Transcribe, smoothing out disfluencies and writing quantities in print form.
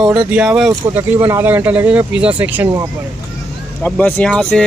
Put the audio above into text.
Order दिया हुआ है, उसको तकरीबन आधा घंटा लगेगा। पिज़्ज़ा सेक्शन वहाँ पर है। अब बस यहाँ से।